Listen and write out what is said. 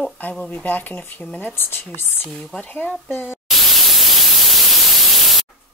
I will be back in a few minutes to see what happened.